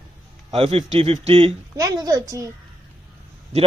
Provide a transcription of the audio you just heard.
അത് 50-50. ഞാൻ എന്താ ചോദിച്ചു?